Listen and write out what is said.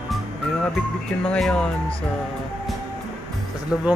May mga bit-bit yun mga yon. So, sasalubong.